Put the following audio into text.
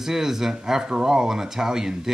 This is, after all, an Italian dish.